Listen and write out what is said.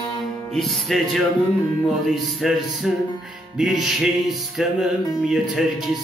İste canım al istersen, bir şey istemem yeter ki.